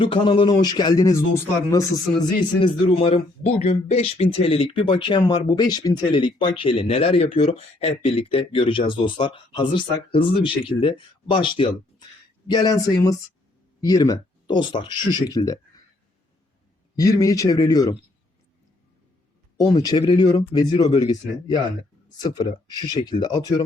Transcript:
Kanalına hoş geldiniz dostlar. Nasılsınız? İyisinizdir umarım. Bugün 5000 TL'lik bir bakiyem var. Bu 5000 TL'lik bakiyeyle neler yapıyorum? Hep birlikte göreceğiz dostlar. Hazırsak hızlı bir şekilde başlayalım. Gelen sayımız 20. Dostlar, şu şekilde. 20'yi çevreliyorum. 10'u çevreliyorum ve 0 bölgesine, yani 0'a şu şekilde atıyorum.